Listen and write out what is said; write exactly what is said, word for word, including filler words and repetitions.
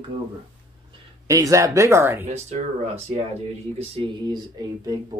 Cobra. And he's that big already. Mister Russ, yeah, dude. You can see he's a big boy.